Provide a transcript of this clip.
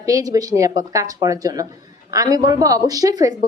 Page বেশি নিরাপদ কাজ করার জন্য? আমি বলবো অবশ্যই ফেসবুক।